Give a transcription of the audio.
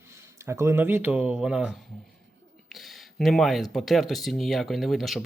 А коли нові, то вона не має потертості ніякої, не видно, щоб.